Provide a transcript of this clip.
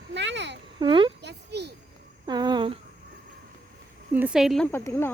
மேல. ம். எஸ்வி. ஆ, இந்த சைடெலாம் பார்த்தீங்கன்னா.